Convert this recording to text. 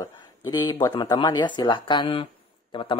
Jadi buat teman-teman ya, silahkan teman-teman.